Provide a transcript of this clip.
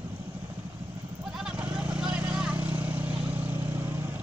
Buat anak perlu.